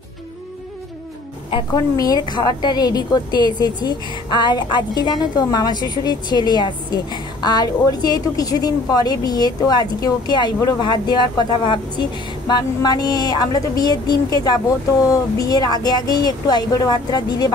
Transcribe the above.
এখন মেয়ের খাবারটা রেডি করতে এসেছি। আর আজকে জানো তো মামা শ্বশুরের ছেলে আসছে, আর ওর যেহেতু কিছুদিন পরে বিয়ে, তো আজকে ওকে আইবুড়ো ভাত দেওয়ার কথা ভাবছি। মানে আমরা তো বিয়ের দিনকে যাব, তো বিয়ের আগে আগেই একটু আইবুড়ো ভাতটা দিলে।